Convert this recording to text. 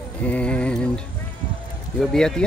And you'll be at the